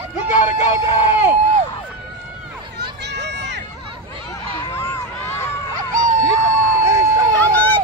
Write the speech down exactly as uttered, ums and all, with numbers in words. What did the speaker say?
You gotta go down!